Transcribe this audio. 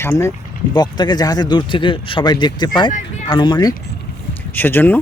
সামনে বক্তাকে যাহাতে দূর থেকে সবাই দেখতে পায় আনুমানিক, সেজন্য।